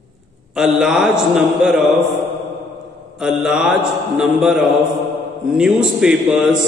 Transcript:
A large number of newspapers.